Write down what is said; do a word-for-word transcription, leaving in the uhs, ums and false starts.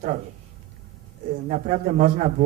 Naprawdę można było.